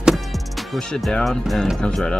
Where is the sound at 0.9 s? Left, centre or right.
Left.